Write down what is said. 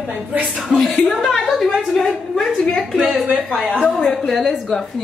My breast. You know, I thought you went to wear clothes. Wear fire. Don't wear clothes. Let's go.